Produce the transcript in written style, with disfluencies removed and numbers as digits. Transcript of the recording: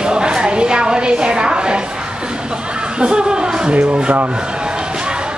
Đi đâu đi theo đó kìa. Đi con tròn.